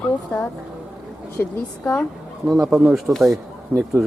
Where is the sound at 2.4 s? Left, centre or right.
Centre.